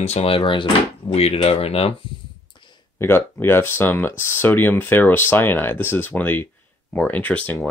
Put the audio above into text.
So my brain's a bit weirded out right now. We have some sodium ferrocyanide. This is one of the more interesting